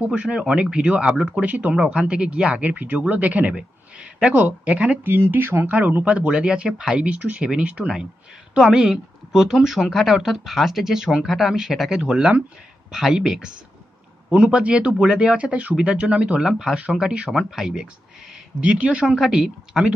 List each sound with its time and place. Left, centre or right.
0.0 s speech: right
1.5 s speech: right
1.9 s speech: centre
5.0 s speech: right
5.7 s speech: right
8.5 s speech: centre
14.3 s speech: right
16.4 s speech: centre
18.6 s speech: right
19.1 s speech: centre